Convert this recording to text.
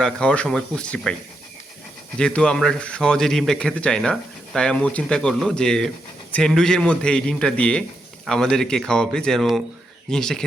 খাওয়ার সময় পুষ্টি পাই। যেহেতু আমরা সহজে ডিমটা খেতে চাই না, তাই আম্মু চিন্তা করলো যে স্যান্ডউইচের মধ্যে এই ডিমটা দিয়ে আমাদেরকে খাওয়াবে, যেন জিনিসটা।